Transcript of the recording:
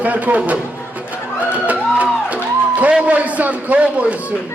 Zafer Kovboy. Kovboysan kovboysun.